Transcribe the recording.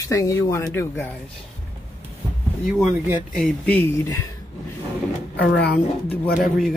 Thing you want to do, guys, you want to get a bead around whatever you're